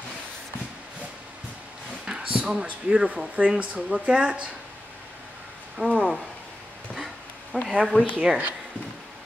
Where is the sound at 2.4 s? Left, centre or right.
Right.